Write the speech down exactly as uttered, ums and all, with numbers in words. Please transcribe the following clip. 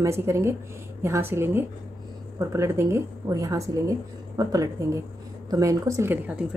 ऐसे ही करेंगे, यहाँ से लेंगे और पलट देंगे और यहाँ से लेंगे और पलट देंगे। तो मैं इनको सिल के दिखाती हूँ।